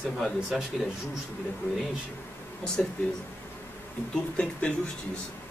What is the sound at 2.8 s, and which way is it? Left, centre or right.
Speech, centre.